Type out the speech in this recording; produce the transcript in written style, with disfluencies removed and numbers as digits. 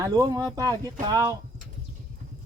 ลุงมาป้ากินข้าว